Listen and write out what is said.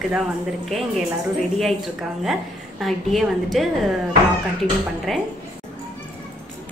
தான் வந்திருக்கேன். இங்கே எல்லோரும் ரெடி ஆகிட்டுருக்காங்க. நான் இப்படியே வந்துட்டு வ்ளாக் கண்டினியூ பண்ணுறேன்.